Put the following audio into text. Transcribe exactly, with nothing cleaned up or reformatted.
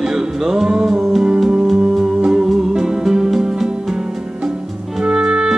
You know.